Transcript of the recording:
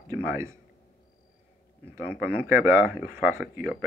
Demais. Então, para não quebrar, eu faço aqui, ó.